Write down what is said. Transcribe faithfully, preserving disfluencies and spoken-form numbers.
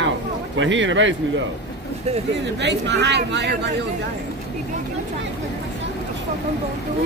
But he in the basement though. He in the basement hiding while everybody else dying. He did get trying to figure out what the fuck I'm gonna do.